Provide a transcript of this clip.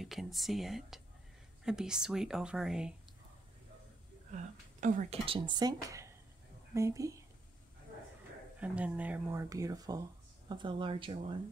You can see it. It'd be sweet over a kitchen sink, maybe. And then they're more beautiful of the larger ones.